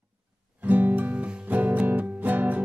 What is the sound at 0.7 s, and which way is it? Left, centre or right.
Music, right.